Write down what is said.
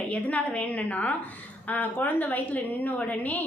எதனால் வேணும்னா, குழந்தை வயிற்றுல நின்ன உடனே.